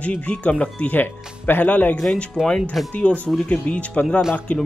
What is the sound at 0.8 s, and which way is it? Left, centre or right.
Speech, left.